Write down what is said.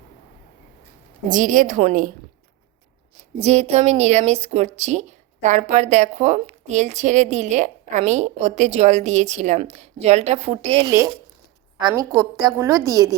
জিরে, ধনে। যেহেতু আমি নিরামিষ করছি। তারপর দেখো তেল ছেড়ে দিলে আমি ওতে জল দিয়েছিলাম। জলটা ফুটে এলে আমি কোপ্তাগুলো দিয়ে দিই।